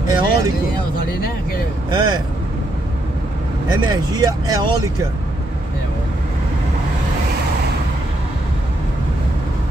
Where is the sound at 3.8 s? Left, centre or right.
Centre.